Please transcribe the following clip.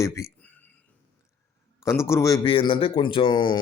వైపు ఏంటంటే కొంచెం.